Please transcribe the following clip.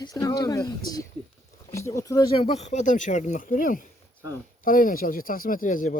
Amca ben aç. İşte oturacağım bak adam çağırdım bak görüyor musun? Tamam. Parayla çalışıyor. Taksimetre yazıyor.